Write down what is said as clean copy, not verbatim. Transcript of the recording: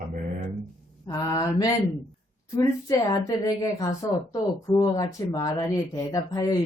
아멘. 아멘. 둘째 아들에게 가서 또 그와 같이 말하니 대답하여.